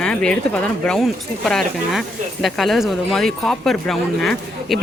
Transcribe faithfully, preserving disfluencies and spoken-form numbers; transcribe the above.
இப்படி எடுத்து பார்த்தா ப்ரௌன் சூப்பராக இருக்குங்க. இந்த கலர்ஸ் ஒரு மாதிரி காப்பர் ப்ரௌனுங்க. இப்படி.